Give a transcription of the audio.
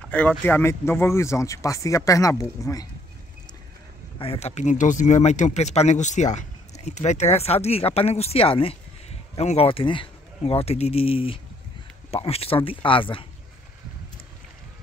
É loteamento Novo Horizonte, Passilha, Pernambuco, né? Aí ela tá pedindo 12 mil, mas tem um preço para negociar. A gente vai interessado em ligar para negociar, né? É um lote, né? Um lote de construção de casa.